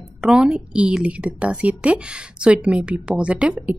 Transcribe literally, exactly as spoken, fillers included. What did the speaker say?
Electron E لکھ دتا سی ایتھے۔ So it may be positive, it.